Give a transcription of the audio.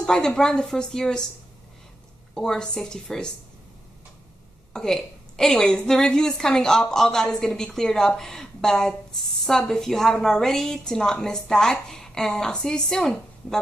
By the brand the first years or Safety 1st. Okay, anyways, the review is coming up. All that is going to be cleared up, but sub if you haven't already to not miss that, and I'll see you soon. Bye.